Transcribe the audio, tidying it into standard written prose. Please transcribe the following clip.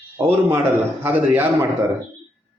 ಅವರು ಮಾಡಲ್ಲ. ಹಾಗಾದರೆ ಯಾರು ಮಾಡ್ತಾರೆ?